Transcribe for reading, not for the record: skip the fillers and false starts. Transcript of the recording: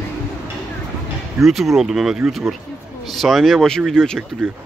YouTuber oldu Mehmet, YouTuber. Saniye başı video çektiriyor.